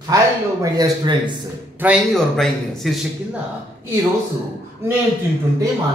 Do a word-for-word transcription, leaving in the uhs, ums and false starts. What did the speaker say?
Hello my dear students, train your brain శీర్షిక కింద ఈరోజు నేను తింటుంటే మా.